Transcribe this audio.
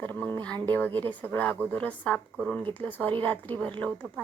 तर मग मी हांडे वगैरे सगळं अगोदरच साफ करून घेतलं. सॉरी, रात्री भरलं होतं पाणी.